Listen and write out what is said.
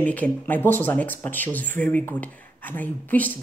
Making. My boss was an expert. She was very good. And I wished.